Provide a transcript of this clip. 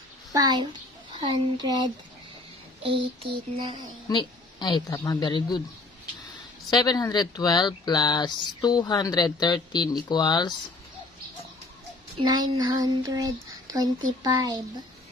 589. Ay, tama. Very good. 712 plus 213 equals? 925.